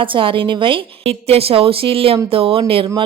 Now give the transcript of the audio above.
చారినివై Nithya సౌశీల్యంతో Nirmala.